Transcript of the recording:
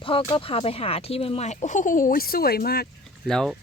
พ่อก็พาไปหาที่ใหม่ๆ โอ้โหสวยมาก แล้ว